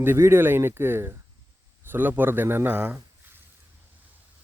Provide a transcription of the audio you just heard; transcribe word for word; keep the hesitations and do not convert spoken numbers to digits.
இந்த வீடியோ லைனுக்கு சொல்ல போகிறது என்னென்னா.